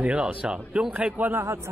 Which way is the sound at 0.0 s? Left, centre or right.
Right.